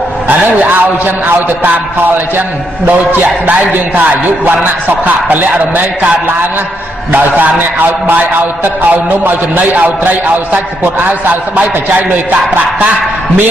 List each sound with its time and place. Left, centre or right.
0.3 s a man's voice: right
3.2 s a man's voice: right
7.1 s a man's voice: right
10.5 s a man's voice: right